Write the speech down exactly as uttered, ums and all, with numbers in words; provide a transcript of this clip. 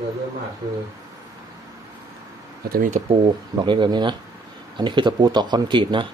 เยอะมากคือ มันจะมีตะปูดอกเล็กแบบนี้นะ อันนี้คือตะปูตอกคอนกรีตนะ